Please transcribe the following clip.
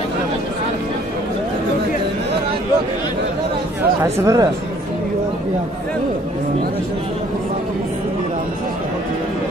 Qaysi biri?